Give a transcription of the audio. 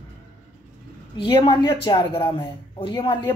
ये मान लिया 4 ग्राम है और ये मान लिया।